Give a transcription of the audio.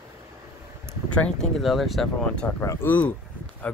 I'm trying to think of the other stuff I want to talk about. Ooh, a